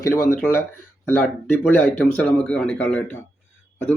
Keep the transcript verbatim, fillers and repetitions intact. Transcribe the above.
വന്നിട്ടുള്ള നല്ല അടിപൊളി ഐറ്റംസാണ് നമുക്ക് കാണിക്കാനുള്ളത് കേട്ടോ. അതും.